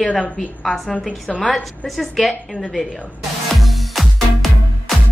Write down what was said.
That would be awesome. Thank you so much. Let's just get in the video.